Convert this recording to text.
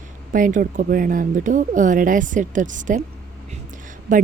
Paint ಹೊಡ್ಕೊಬಿಡೋಣ ಅಂದ್ಬಿಟ್ಟು red acid ತರಿಸ್ದೆ.